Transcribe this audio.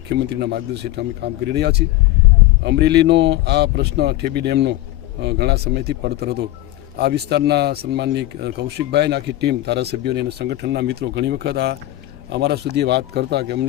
મુખ્યમંત્રીના માર્ગદર્શન હેઠળ અમે કામ કરી રહ્યા છીએ. અમરેલીનો આ પ્રશ્ન ઠેબી ડેમનો ઘણા સમયથી પડતર હતો. આ વિસ્તારના સન્માનનીય કૌશિકભાઈ અને આખી ટીમ, ધારાસભ્યોની અને સંગઠનના મિત્રો ઘણી વખત આ અમારા સુધી વાત કરતા કે અમને.